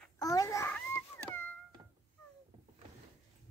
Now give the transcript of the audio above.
Hola.